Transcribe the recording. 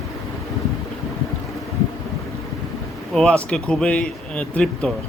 ও আজকে খুবই তৃপ্ত।